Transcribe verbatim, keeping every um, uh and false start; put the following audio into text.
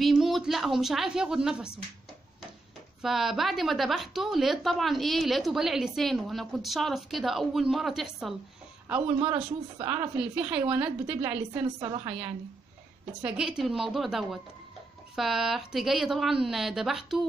بيموت، لا هو مش عارف ياخد نفسه. فبعد ما ذبحته لقيت طبعا إيه، لقيته بالع لسانه. أنا كنتش اعرف كده، أول مرة تحصل، أول مرة أشوف اعرف اللي في حيوانات بتبلع اللسان الصراحة يعني. اتفاجئت بالموضوع دوت. فرحت جاية طبعا ذبحته.